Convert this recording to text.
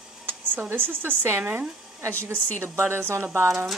So this is the salmon. As you can see, the butter's on the bottom.